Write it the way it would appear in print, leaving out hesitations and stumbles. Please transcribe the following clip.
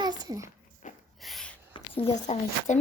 Versene. Seni göstermek istemiyorum.